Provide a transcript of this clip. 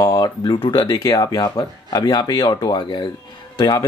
और ब्लूटूथ देखिए आप यहाँ पर, अभी यहाँ पे ये ऑटो आ गया है। तो यहाँ पे।